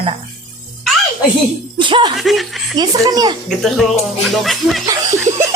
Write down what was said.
Ay! Gisa kaniya. Gito ko ang ilong.